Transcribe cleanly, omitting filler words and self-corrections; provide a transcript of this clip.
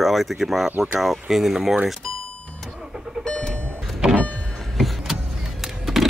I like to get my workout in the morning.